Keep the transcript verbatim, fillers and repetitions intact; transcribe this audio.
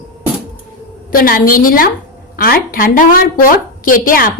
তো নামিয়ে নিলাম। আর ঠান্ডা হওয়ার পর কেটে।